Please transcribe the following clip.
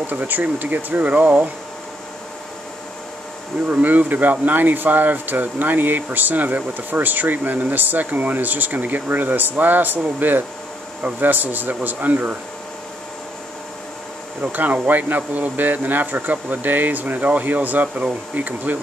Of a treatment to get through it all. We removed about 95 to 98% of it with the first treatment, and this second one is just going to get rid of this last little bit of vessels that was under. It'll kind of whiten up a little bit, and then after a couple of days when it all heals up, it'll be completely